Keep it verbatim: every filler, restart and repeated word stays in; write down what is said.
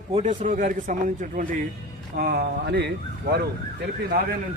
కోటేశ్వరరావు గారికి సంబంధించినటువంటి ఆ, అని వారు తెలిపి నావే.